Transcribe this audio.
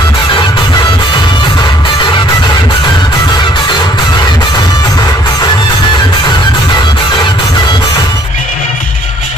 (no speech)